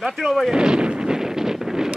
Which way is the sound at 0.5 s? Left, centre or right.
Centre.